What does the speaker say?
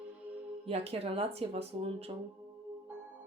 Jakie relacje Was łączą?